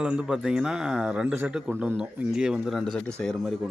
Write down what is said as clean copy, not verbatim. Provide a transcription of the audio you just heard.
வந்து பார்த்தீங்கன்னா 2 செட்டு கொண்டு வந்தோம். இங்கேயே வந்து 2 செட்டு செய்கிற மாதிரி கொண்டு.